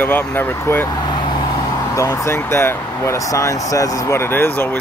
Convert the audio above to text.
Give up, never quit. Don't think that what a sign says is what it is. Always.